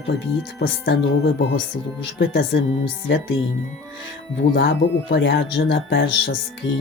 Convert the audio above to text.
Заповіт, постанови, богослужби та земну святиню. Була бо упоряджена перша скинія.